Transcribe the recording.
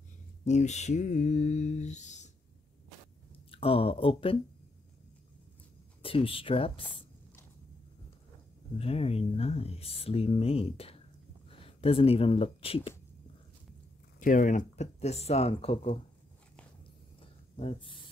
New shoes. All open. Two straps. Very nicely made. Doesn't even look cheap. Okay, we're gonna put this on, Coco. Let's